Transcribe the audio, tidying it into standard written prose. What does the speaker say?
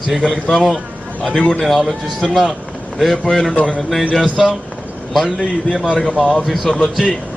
చేయగలుగుతామో అది కూడా నేను ఆలోచిస్తున్నా. రేపు ఎల్లుండి ఒక నిర్ణయం చేస్తాం. మళ్ళీ ఇదే మార్గం మా ఆఫీసర్లు వచ్చి.